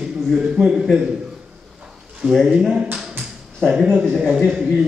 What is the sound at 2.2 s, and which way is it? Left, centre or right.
Speech, right.